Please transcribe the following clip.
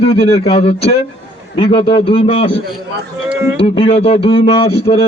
2 দিনের কাজ হচ্ছে। বিগত 2 মাস ধরে।